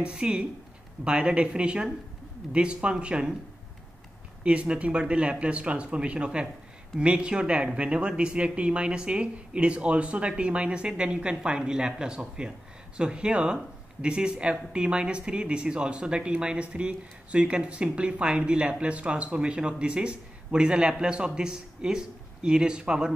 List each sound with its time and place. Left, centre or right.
0.0 s speech: centre
4.4 s speech: right